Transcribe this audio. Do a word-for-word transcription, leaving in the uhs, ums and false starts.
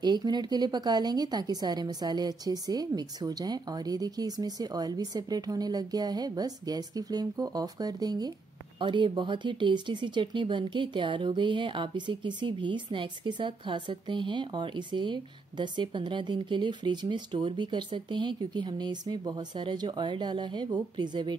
एक मिनट के लिए पका लेंगे ताकि सारे मसाले अच्छे से मिक्स हो जाएं। और ये देखिए इसमें से ऑयल भी सेपरेट होने लग गया है। बस गैस की फ्लेम को ऑफ कर देंगे और ये बहुत ही टेस्टी सी चटनी बनके तैयार हो गई है। आप इसे किसी भी स्नैक्स के साथ खा सकते हैं और इसे दस से पंद्रह दिन के लिए फ्रिज में स्टोर भी कर सकते हैं, क्योंकि हमने इसमें बहुत सारा जो ऑयल डाला है वो प्रिजर्वेटिव।